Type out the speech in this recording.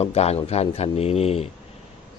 ต้องการของท่านคันนี้นี่